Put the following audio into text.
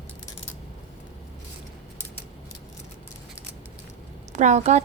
เราก็